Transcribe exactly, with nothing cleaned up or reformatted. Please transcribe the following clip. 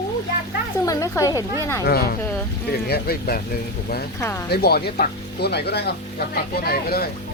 ซึ่งมันไม่เคยเห็นที่ไหนไงเธอ ก็อย่างเงี้ยก็อีกแบบหนึ่งถูกไหม ค่ะ ในบ่อนี้ตักตัวไหนก็ได้เอาอยากตักตัวไหนก็ได้